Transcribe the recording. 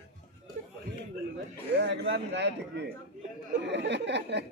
ଏ ଏକଲା ଗାଏ ଟିକେ।